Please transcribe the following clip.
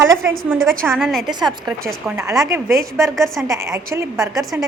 Hello friends, ముందుగా ఛానల్ని అయితే సబ్స్క్రైబ్ చేసుకోండి. అలాగే వెజ్ బర్గర్స్ అంటే యాక్చువల్లీ బర్గర్స్ అంటే